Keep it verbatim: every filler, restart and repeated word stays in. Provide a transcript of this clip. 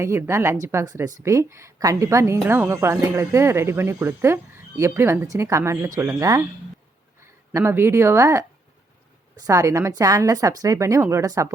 இதுதான் lunch box recipe. கண்டிப்பாக நீங்களும் உங்கள் குழந்தைங்களுக்கு ரெடி பண்ணி கொடுத்து எப்படி வந்துச்சுன்னு கமெண்டில் சொல்லுங்கள். நம்ம வீடியோவை சாரி நம்ம சேனலை சப்ஸ்கிரைப் பண்ணி உங்களோட சப்போர்ட்.